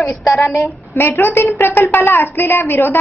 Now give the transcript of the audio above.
विस्ताराने मेट्रो 3 प्रकल्पाला असलेल्या विरोधा.